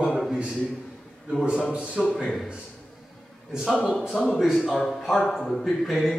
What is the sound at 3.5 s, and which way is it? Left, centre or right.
Speech, centre.